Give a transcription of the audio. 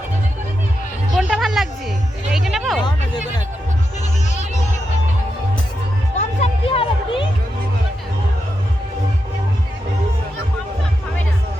কোনটা ভাল লাগছে? এইটা নেবো? কম সম কি হবে দিদি?